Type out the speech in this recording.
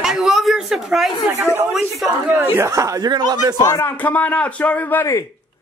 I love your surprises. They're always so good. Yeah, you're going to love this one. Hold on, come on out. Show everybody.